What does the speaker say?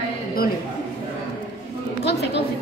दो ले। कौन से?